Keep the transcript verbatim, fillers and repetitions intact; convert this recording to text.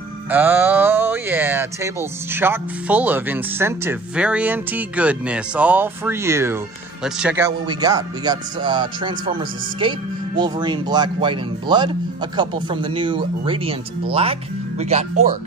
Oh yeah, table's chock full of incentive varianty goodness, all for you. Let's check out what we got. We got uh, Transformers Escape, Wolverine Black, White, and Blood, a couple from the new Radiant Black. We got Orc.